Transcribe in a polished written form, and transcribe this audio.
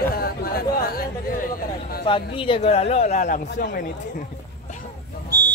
Pagi jago lalok lah, langsuang main itu.